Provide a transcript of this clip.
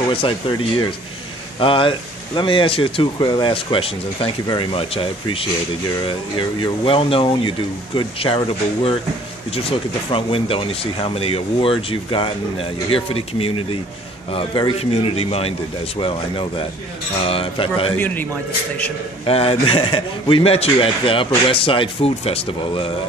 West Side 30 years. Let me ask you two quick last questions, and thank you very much. I appreciate it. You're well known. You do good charitable work. You just look at the front window and you see how many awards you've gotten. You're here for the community, very community-minded as well. I know that. In fact, we're a community-minded station. And we met you at the Upper West Side Food Festival.